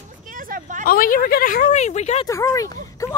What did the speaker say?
Oh, wait, we're gonna hurry. We got to hurry. Come on.